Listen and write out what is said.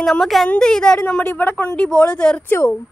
നമുക്ക് എന്ത് ചെയ്താലും നമ്മുടെ ഇവിടെ കൊണ്ട് ഈ ബോൾ തെറിച്ചു പോകും.